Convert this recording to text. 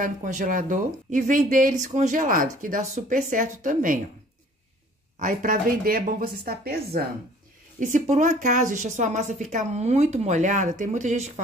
No congelador e vender eles congelados, que dá super certo também, ó. Aí, pra vender, é bom você estar pesando. E se por um acaso, gente, a sua massa ficar muito molhada, tem muita gente que fala: